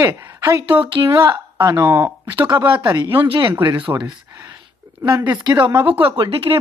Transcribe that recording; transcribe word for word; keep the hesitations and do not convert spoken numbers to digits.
で、配当金は、あの、一株あたりよんじゅうえんくれるそうです。なんですけど、まあ、僕はこれできれ